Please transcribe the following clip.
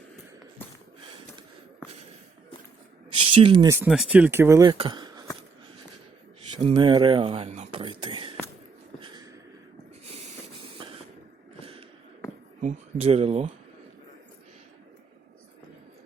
Щільність настільки велика, що нереально пройти. О, джерело.